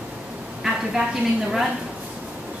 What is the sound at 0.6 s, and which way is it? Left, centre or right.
Speech, centre.